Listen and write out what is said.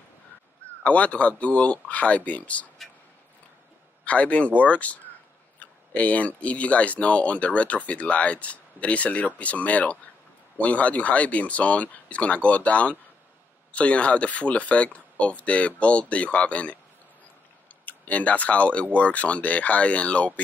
I want to have dual high beams. High beam works, and if you guys know, on the retrofit lights there is a little piece of metal. When you have your high beams on, it's gonna go down, so you're gonna have the full effect of the bulb that you have in it. And that's how it works on the high and low beam.